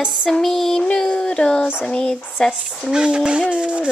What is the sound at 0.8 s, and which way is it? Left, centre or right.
Speech, centre.